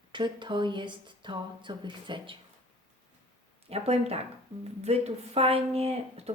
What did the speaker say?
Czy to jest to, co Wy chcecie? Ja powiem tak, Wy tu fajnie, to